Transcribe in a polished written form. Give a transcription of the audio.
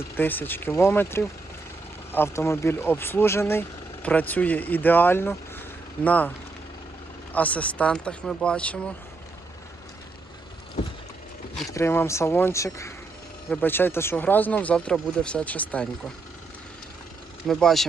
Тисяч кілометрів. Автомобіль обслужений, працює ідеально. На асистентах ми бачимо. Відкриємо вам салончик. Вибачайте, що грязно, завтра буде все чистенько. Ми бачимо.